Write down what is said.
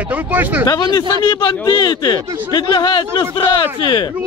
Ви бачите? Та вони самі бандити! Підлягають люстрації!